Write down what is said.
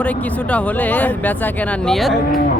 কিছুটা হলে বেচা কেনার নিয়ত।